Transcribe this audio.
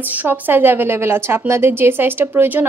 সব size available আছে। আপনাদের যে সাইজটা প্রয়োজন।